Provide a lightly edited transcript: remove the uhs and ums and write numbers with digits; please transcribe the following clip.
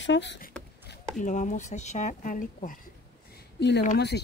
Y lo vamos a echar a licuar. Y le vamos a